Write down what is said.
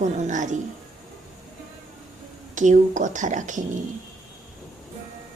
কোনো নারী, কেউ কথা রাখেনি।